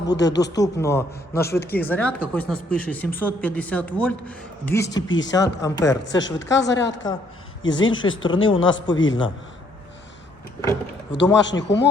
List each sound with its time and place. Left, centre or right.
0.1 s speech: left
0.5 s a man's voice: centre
5.0 s speech: left
5.3 s a man's voice: centre
6.1 s speech: left
11.1 s speech: left